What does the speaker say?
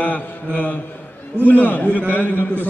र पुनः यो कार्यक्रमको।